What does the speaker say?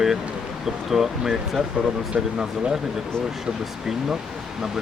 Тобто ми як церква робимо все від нас залежне для того, щоб спільно наближати.